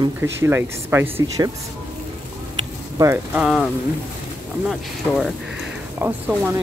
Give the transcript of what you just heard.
Because she likes spicy chips. But I'm not sure. Also want to